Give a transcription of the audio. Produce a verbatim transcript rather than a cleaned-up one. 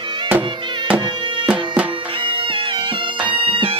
(no speech)